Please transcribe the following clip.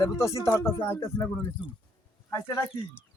তো চিন্তা করতেছে, আইতাছে না কোনো কিছু। খাইছে নাকি?